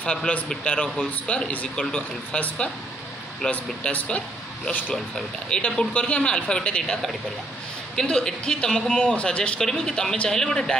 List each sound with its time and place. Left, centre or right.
0.0 s a man's voice: centre
5.5 s a man's voice: centre